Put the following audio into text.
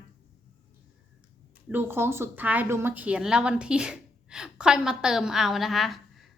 ดูโค้งสุดท้ายดูมาเขียนแล้ววันที่ ค่อยมาเติมเอานะคะ